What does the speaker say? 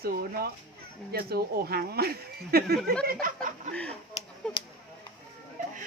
สูเนาะ อย่าสูโอหังมัน